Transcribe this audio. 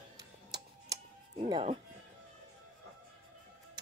No.